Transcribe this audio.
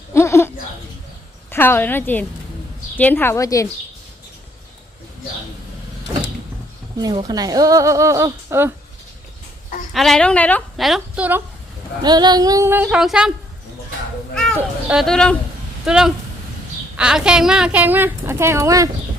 เท่าเลยเนาะจีน เจนเท่าบ่จีน นี่หัวข้างในเออเออเออเออเออ อะไรลงไหนลงไหนลงตู้ลง หนึ่งหนึ่งหนึ่งหนึ่งสองสาม เออตู้ลงตู้ลง อ่ะเอาแข้งมาเอาแข้งมาเอาแข้งออกมา